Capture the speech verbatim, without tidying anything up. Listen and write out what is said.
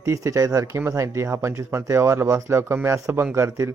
तीस ते चाळीस हजार किंमत सांगितली. हा पंचवीस पर्यंत व्यवहारला बसल्यावर कमी असं पण करतील.